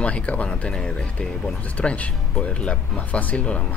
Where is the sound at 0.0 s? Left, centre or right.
Left.